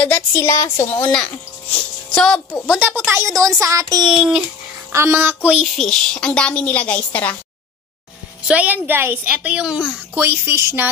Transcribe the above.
Kagat sila, so mauna. So, punta po tayo doon sa ating mga koi fish. Ang dami nila, guys, tara. So, ayan guys, eto yung koi fish.